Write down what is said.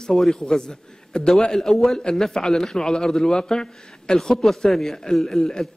صواريخ غزة. الدواء الأول أن نفعل نحن على أرض الواقع. الخطوة الثانية.